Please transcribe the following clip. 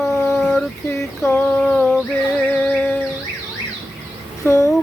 কি কবে?